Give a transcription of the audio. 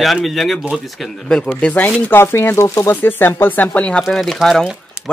मिल जाएंगे बहुत इसके अंदर। बिल्कुल डिजाइनिंग काफी है दोस्तों, बस ये सैंपल सैंपल यहाँ पे मैं दिखा रहा हूँ।